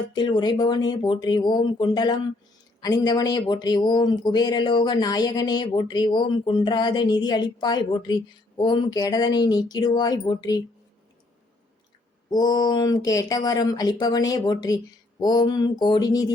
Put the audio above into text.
உறைபவனே போற்றி. ஓம் குண்டலம் அணிந்தவனே போற்றி. ஓம் குபேரலோக நாயகனே போற்றி. ஓம் குன்றாத நிதி அளிப்பாய் போற்றி. ஓம் கெடதனை நீக்கிடுவாய் போற்றி. ஓம் கேட்டவரம் அளிப்பவனே போற்றி. ஓம் கோடி நிதி.